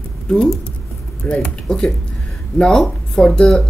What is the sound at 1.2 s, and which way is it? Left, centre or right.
Speech, left.